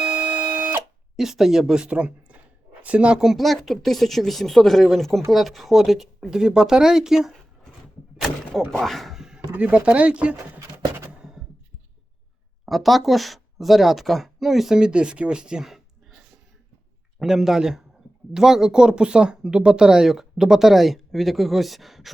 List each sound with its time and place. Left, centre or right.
0.0 s printer: right
1.1 s speech: centre
1.9 s speech: right
3.3 s speech: centre
8.8 s speech: centre
9.5 s speech: right
9.7 s speech: right
12.6 s speech: centre
14.8 s speech: right
17.2 s speech: centre